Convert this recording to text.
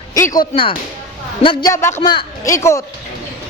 Ikot na. Nag-jab akma, ikot.